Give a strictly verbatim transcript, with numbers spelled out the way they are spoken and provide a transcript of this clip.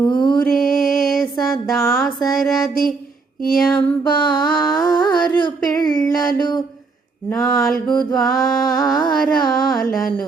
సూరేశ దాశరథి ఎంబారు పిళ్ళలు నాలుగు ద్వారాలను.